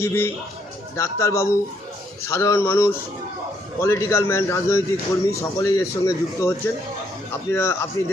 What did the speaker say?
ডাক্তারবাবু, সাধারণ মানুষ, পলিটিক্যাল ম্যান, রাজনৈতিক কর্মী সকলেই এর সঙ্গে যুক্ত হচ্ছেন। আপনি।